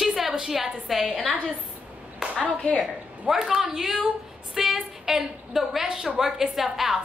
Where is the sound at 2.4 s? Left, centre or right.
Left.